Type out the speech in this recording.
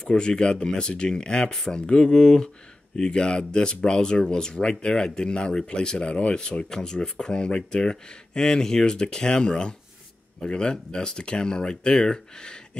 Of course, you got the messaging app from Google. You got this browser was right there. I did not replace it at all. So it comes with Chrome right there. And here's the camera. Look at that. That's the camera right there.